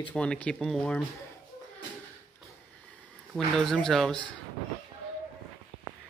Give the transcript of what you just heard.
Each one to keep them warm. Windows themselves.